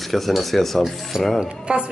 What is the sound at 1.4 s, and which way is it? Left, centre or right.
Speech, centre.